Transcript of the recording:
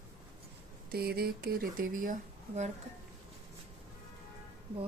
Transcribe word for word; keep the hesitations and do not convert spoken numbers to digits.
تے ایہدے گھیرے تے وی آ ورک۔ بہت۔